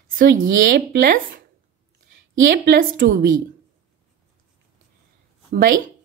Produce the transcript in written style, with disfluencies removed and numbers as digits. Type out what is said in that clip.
So a plus a plus 2b by.